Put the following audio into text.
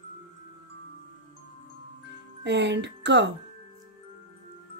And curve.